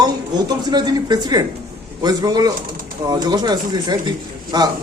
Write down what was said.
এবং গৌতম সিনহা যিনি president West Bengal যোগাসন অ্যাসোসিয়েশন,